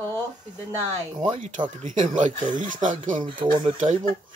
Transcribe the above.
Oh, with the knife. Why are you talking to him like that? He's not going to go on the table.